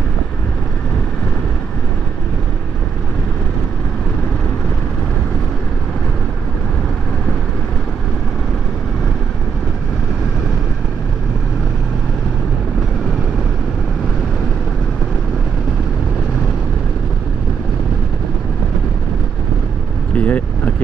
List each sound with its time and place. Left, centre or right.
20.2 s vehicle: centre